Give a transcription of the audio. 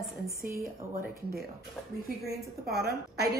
And see what it can do. Leafy greens at the bottom. I did.